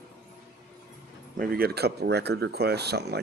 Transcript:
Maybe get a couple record requests, something like